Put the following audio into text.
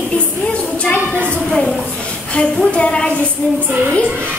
Пісні звучать без зупину. Хай буде радісним цей рік.